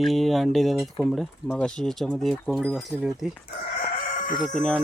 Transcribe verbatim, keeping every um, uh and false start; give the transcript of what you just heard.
ही अंडे देतात कोंबड्या. मग अशी याच्यामध्ये एक कोंबडी बसलेली होती, तिथं तिने.